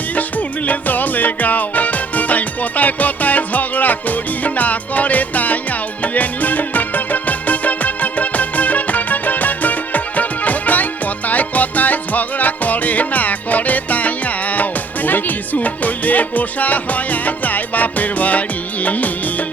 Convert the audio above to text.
শুনলে জলে গাও। কোথায় কথায় কথায় ঝগড়া করি না করে তাই আও বিয়েনি। কোথায় কথায় কথায় ঝগড়া করে না করে তাই আও। ওরে কিছু কইলে গোসা হয়া যায় বাপের বাড়ি।